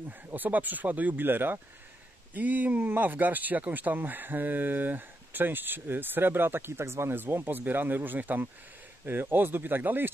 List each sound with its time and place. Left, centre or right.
0.3 s speech: right